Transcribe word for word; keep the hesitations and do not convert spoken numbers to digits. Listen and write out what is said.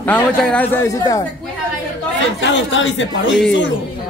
Ah, muchas gracias, visita. Sentado estaba y se paró y solo.